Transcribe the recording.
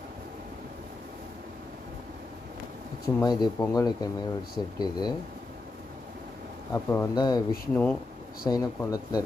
சும்மா இது பொங்கல் வைக்கிற மாதிரி ஒரு செட்டு இது. அப்புறம் வந்து விஷ்ணு சைன கோலத்தில்.